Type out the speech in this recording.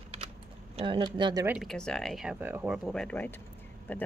Not the red, because I have a horrible red, right? But the